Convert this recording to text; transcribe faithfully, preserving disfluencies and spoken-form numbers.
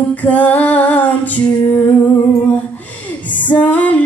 Come true. Some.